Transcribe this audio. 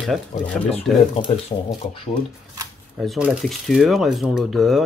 Voilà, on les soulève quand elles sont encore chaudes. Elles ont la texture, elles ont l'odeur.